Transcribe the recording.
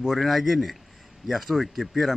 Μπορεί να γίνει. Γι' αυτό και πήραμε.